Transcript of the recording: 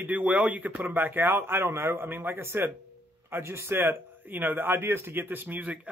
Do well, you could put them back out. I don't know. I mean, like I said, I just said, you know, the idea is to get this music